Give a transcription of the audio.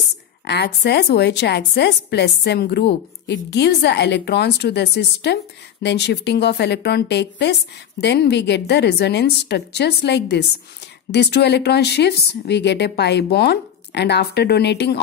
Acts as OH acts as plus M group. It gives the electrons to the system. Then shifting of electron take place. Then we get the resonance structures like this. These two electron shifts, we get a pi bond, and after donating